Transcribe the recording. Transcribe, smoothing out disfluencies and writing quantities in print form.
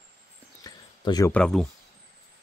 Takže opravdu.